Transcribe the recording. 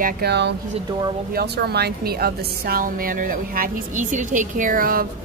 Gecko. He's adorable. He also reminds me of the salamander that we had. He's easy to take care of.